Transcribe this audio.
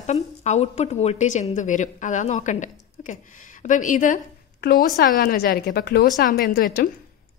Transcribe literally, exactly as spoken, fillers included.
അപ്പം output voltage എന്ത് വരും, അതാ നോക്കണ്ടേ. ഓക്കെ, അപ്പം ഇത് ക്ലോസ് ആകാന്ന് വിചാരിക്കുക. അപ്പം ക്ലോസ് ആകുമ്പോൾ എന്ത് പറ്റും?